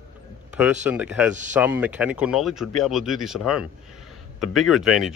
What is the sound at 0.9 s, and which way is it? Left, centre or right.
Speech, centre.